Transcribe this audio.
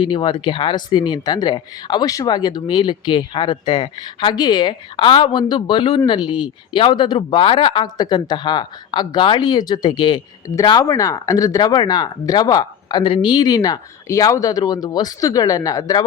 ನೀವು ಅದಕ್ಕೆ ಹಾರಿಸ್ತೀನಿ ಅಂತಂದರೆ ಅವಶ್ಯವಾಗಿ ಅದು ಮೇಲಕ್ಕೆ ಹಾರುತ್ತೆ. ಹಾಗೆಯೇ ಆ ಒಂದು ಬಲೂನ್ನಲ್ಲಿ ಯಾವುದಾದ್ರೂ ಭಾರ ಆಗ್ತಕ್ಕಂತಹ ಆ ಗಾಳಿಯ ಜೊತೆಗೆ ದ್ರಾವಣ ಅಂದರೆ ದ್ರವ ಅಂದರೆ ನೀರಿನ ಯಾವುದಾದ್ರೂ ಒಂದು ವಸ್ತುಗಳನ್ನು ದ್ರವ.